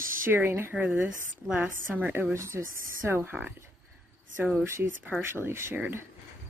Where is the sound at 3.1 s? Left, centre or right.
Right.